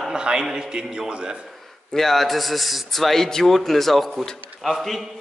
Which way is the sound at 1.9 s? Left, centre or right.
Centre.